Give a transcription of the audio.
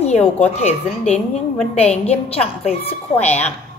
Nhiều có thể dẫn đến những vấn đề nghiêm trọng về sức khỏe.